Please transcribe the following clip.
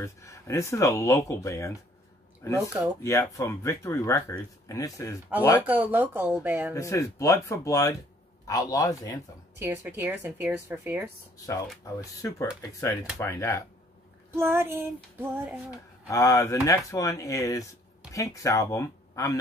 And this is a local band. And Loco. This, yeah, from Victory Records. And this is a local band. This is Blood for Blood, Outlaws Anthem. Tears for Tears and Fears for Fears. So I was super excited to find out. Blood in, blood out. The next one is Pink's album, I'm